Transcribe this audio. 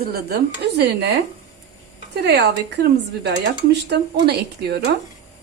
Hazırladım. Üzerine tereyağı ve kırmızı biber yakmıştım. Onu ekliyorum.